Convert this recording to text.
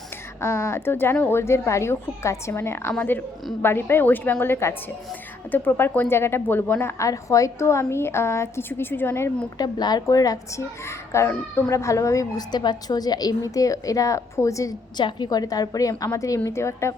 তো জানো ওদের বাড়িও খুব কাছে, মানে আমাদের বাড়ি প্রায় ওয়েস্ট বেঙ্গলের কাছে। তো প্রপার কোন জায়গাটা বলবো না। আর হয়তো আমি কিছু কিছু জনের মুখটা ব্লার করে রাখছি, কারণ তোমরা ভালোভাবেই বুঝতে পারছো যে এমনিতে এরা ফৌজে চাকরি করে, তারপরে আমাদের এমনিতেও একটা।